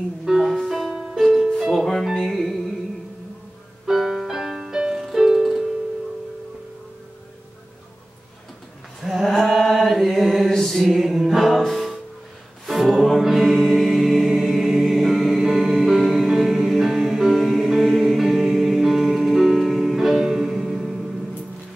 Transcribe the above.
Enough for me. That is enough for me.